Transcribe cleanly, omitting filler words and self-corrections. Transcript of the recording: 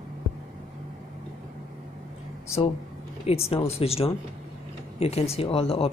So it's now switched on. You can see all the options.